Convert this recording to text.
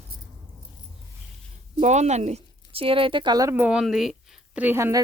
బాగుందండి చీర అయితే, కలర్ బాగుంది. 300.